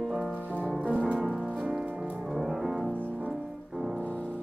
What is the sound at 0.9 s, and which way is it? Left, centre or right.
Music, right.